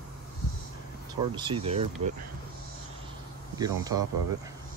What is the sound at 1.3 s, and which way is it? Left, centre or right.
Speech, centre.